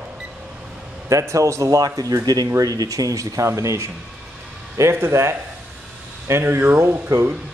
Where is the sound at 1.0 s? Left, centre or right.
Right.